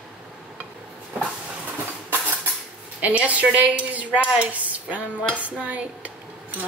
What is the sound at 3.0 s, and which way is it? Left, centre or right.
A woman's voice, right.